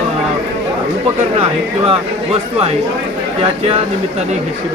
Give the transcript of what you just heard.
उपकरणं आहेत किंवा वस्तू आहेत, त्याच्या निमित्ताने हे शिबिर.